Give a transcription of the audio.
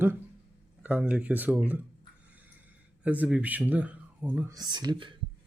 Kan lekesi oldu. Hızlı bir biçimde onu silip.